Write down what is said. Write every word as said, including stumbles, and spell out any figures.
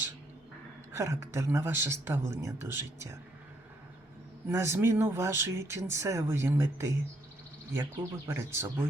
Характер, на ваше ставлення до життя, на зміну вашої кінцевої мети, яку ви перед собою.